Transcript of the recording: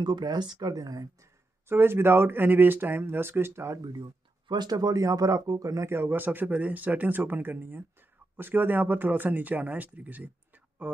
को प्रेस कर देना है। So guys, without any waste time let's go start video. First of all यहाँ पर आपको करना क्या होगा, सबसे पहले सेटिंग्स ओपन करनी है। उसके बाद यहाँ पर थोड़ा सा नीचे आना है इस तरीके से, और